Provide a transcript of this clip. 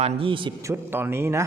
มาณ 20 ชุดตอนนี้นะ